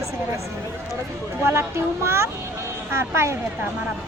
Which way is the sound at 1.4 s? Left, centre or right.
Right.